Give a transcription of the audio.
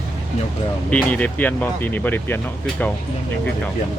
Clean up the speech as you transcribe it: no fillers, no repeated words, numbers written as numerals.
ยกแล้ว ปีนี้ได้เปลี่ยนบ่ปีนี้บ่ได้เปลี่ยนเนาะคือเก่ายังคือเก่า เปลี่ยน